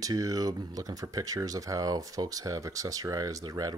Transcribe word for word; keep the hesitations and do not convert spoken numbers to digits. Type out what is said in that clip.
YouTube, looking for pictures of how folks have accessorized their Rad.